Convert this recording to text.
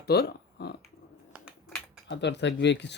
আতর থাকবে কিছু।